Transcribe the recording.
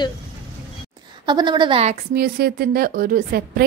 അപ്പോൾ നമ്മുടെ വാക്സ് മ്യൂസിയത്തിന്റെ ഒരു സെപ്പറേറ്റ്